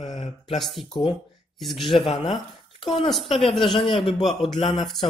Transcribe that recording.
plastiku i zgrzewana, tylko ona sprawia wrażenie, jakby była odlana w całości.